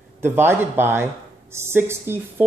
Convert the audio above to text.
Divided by 64.